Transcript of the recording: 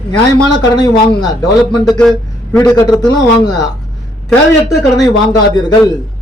நியாயமான கடனை வாங்குங்க. டெவலப்மெண்ட்டுக்கு வீடு கட்டுறதுக்குலாம் வாங்குங்க. தேவையற்ற கடனை வாங்காதீர்கள்.